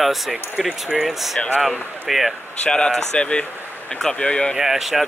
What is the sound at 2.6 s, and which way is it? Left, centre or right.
Speech, left.